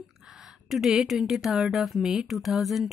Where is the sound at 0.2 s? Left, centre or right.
Centre.